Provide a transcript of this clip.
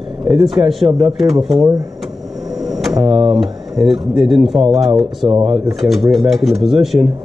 It just got shoved up here before, and it didn't fall out, so I just got to bring it back into position.